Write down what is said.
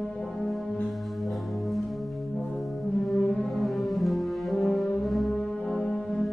(no speech)